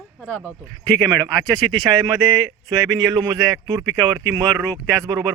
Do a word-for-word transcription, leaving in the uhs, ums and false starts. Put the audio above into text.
राबवतो. ठीक आहे मॅडम, आजच्या शेती शाळेमध्ये soybean yellow mosaic, तूर पिकावरती मर रोग, त्याचबरोबर.